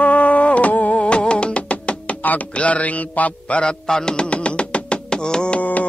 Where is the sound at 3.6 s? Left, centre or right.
Centre.